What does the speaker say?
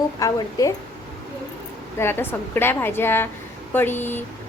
खूप आवडते. तर आता सगळ्या भाज्या, कढी.